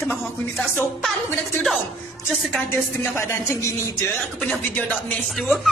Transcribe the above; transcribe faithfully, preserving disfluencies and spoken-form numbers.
Mahu aku ni tak sopan guna tudung. Just sekadar setengah badan macam gini je. Aku pernah video dot mesh tu.